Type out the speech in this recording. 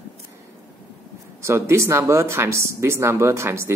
So this number times this number times this.